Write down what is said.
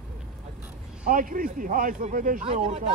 Hai, Cristi, hai să vedem și noi oricare.